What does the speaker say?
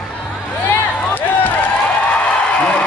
Yeah.